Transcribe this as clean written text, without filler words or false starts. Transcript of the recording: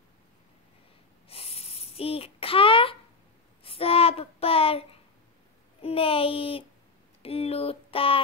शिखा सब पर नहीं लूटा।